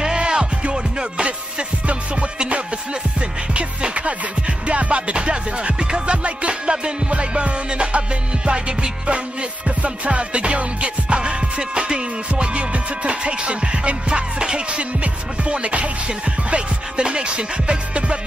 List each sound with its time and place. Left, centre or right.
0.0 s music: right